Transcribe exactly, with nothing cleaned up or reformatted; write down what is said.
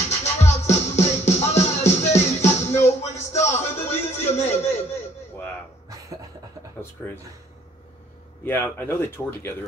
The rhymes have to make a lot of sense. You got to know when to stop. When the beats come in. Wow. That's crazy. Yeah, I know they toured together.